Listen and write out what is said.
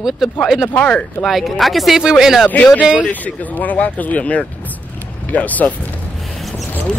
With the in the park. Like, I can see if we were in a building. This shit, cause we wanna why? Cause we Americans. You gotta suffer.